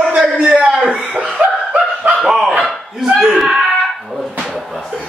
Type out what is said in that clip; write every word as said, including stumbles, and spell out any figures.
Take V A R. Wow, this game. I want to try.